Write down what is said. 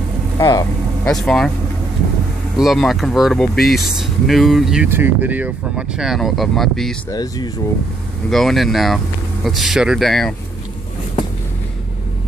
Oh, that's fine. Love my convertible beast. New YouTube video from my channel of my beast as usual. I'm going in now. Let's shut her down.